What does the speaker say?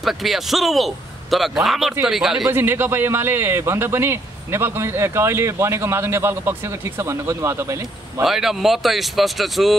प्रक्रिया सुरु भयो, तर घामर तरिकाले। भनेपछि नेकपा एमाले भन्दा पनि नेपाल कम्युनिस्ट अहिले बनेको माधव नेपालको पक्षको ठिक छ भन्न खोज्नु भयो तपाईँले? होइन, म त स्पष्ट छु।